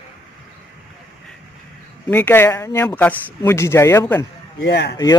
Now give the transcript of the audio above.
Ini kayaknya bekas Mujijaya bukan? Iya. Iya,